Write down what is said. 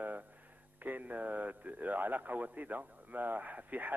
كاين علاقة وطيدة ما في حال.